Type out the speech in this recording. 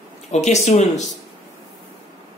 Okay students.